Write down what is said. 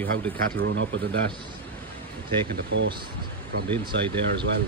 How the cattle run up it and that, and taking the post from the inside there as well.